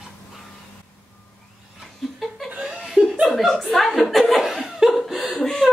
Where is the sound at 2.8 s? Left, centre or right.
Centre.